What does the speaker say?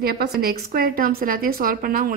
எப்போ இந்த X square terms எல்லாத்தையும் சால்வ் பண்ணால்.